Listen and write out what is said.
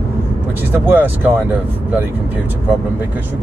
Which is the worst kind of bloody computer problem, because you